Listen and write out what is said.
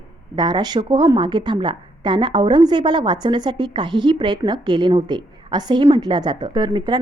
दारा शिकोह मागे थांबला. त्यानं औरंगजेबाला वाचवण्यासाठी काहीही प्रयत्न केले नव्हते, असंही म्हटलं जातं. तर मित्रांनो.